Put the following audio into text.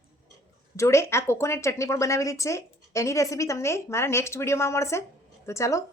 જોડે આ કોકોનટ ચટણી પણ બનાવેલી છે, એની રેસીપી તમને મારા નેક્સ્ટ વિડીયોમાં મળશે. તો ચાલો.